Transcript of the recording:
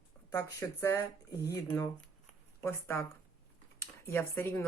Так що це гідно. Ось так. Я все рівно.